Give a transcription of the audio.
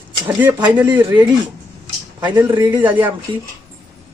झाली finally ready, final ready झाली आमटी.